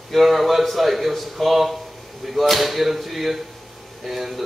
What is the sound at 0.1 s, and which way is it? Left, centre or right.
A man's voice, centre.